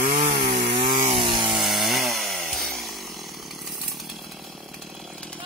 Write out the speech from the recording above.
(no speech)